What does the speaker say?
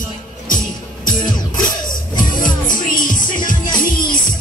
Freeze on your knees.